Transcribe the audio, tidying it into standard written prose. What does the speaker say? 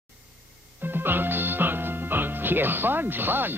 Bugs, bugs, bugs. Yeah, bugs, bugs.